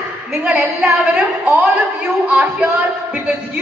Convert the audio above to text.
നിങ്ങൾ എല്ലാവരും, all of you are here because you.